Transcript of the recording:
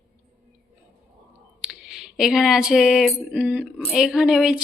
এখানে আছে, এখানে ওই।